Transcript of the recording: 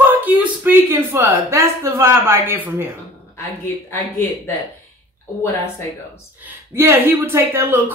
Fuck you speaking for? That's the vibe I get from him. I get that what I say goes. Yeah, he would take that little